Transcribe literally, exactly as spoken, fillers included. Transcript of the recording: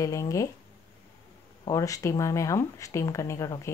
ले लेंगे और स्टीमर में हम स्टीम करने को रखेंगे।